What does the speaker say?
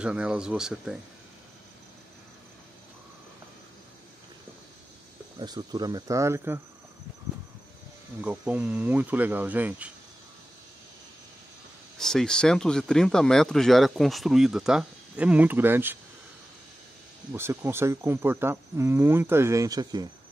Janelas você tem a estrutura metálica. Um galpão muito legal, gente. 630 metros de área construída, tá? É muito grande. Você consegue comportar muita gente aqui.